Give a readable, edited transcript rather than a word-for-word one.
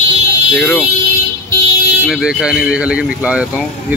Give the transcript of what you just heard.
देख रहे हो, इसने देखा है नहीं देखा, लेकिन दिखला देता हूँ। ये।